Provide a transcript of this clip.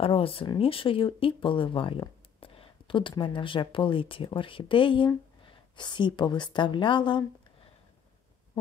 Розмішую і поливаю. Тут в мене вже политі орхідеї, всі повиставляла.